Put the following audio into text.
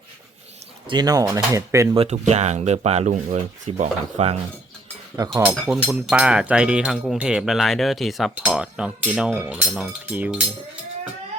จีโน่นะเฮ็ดเป็นเบิดทุกอย่างเด้อป้าลุงเอ้ย สิบอกให้ฟัง ก็ขอบคุณคุณป้าใจดีทางกรุงเทพหลายๆ เด้อที่ซัพพอร์ตน้องจีโน่แล้วก็น้องทิว